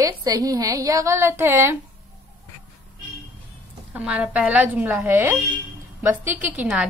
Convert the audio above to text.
सही हैं या गलत है। हमारा पहला जुमला है, बस्ती के किनारे।